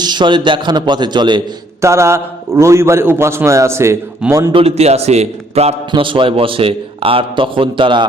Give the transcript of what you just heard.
ঈশ্বরের দেখানো পথে চলে। তারা রবিবারে উপাসনায় আসে, মণ্ডলীতে আসে, প্রার্থনা সভায় বসে, আর তখন তারা।